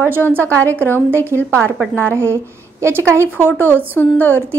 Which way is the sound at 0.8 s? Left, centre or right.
Right.